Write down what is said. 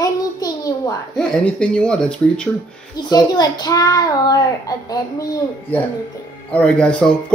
Anything you want. Yeah, anything you want. That's pretty true. You can do a cat or a Bentley, anything. All right, guys. So, of